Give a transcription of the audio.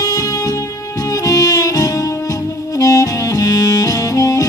(no speech)